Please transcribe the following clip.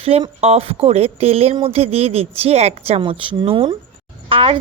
flame of করে তেলের মধ্যে দিয়ে দিচ্ছি 1 চামচ নুন আর